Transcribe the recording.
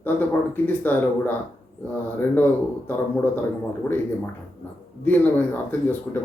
దాంతోపాటు కింది స్థాయిలో కూడా రెండో తరం మూడో తరం వాళ్ళు కూడా ఇదే మాట్లాడుతున్నారు. దీన్ని అర్థం చేసుకుంటే.